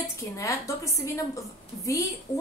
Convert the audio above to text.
Ne? Dokler se vi